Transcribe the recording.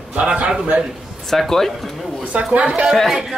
Dá na cara do médico. Sacode? Sacode, cara.